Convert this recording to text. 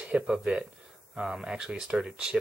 Tip of it actually started chipping.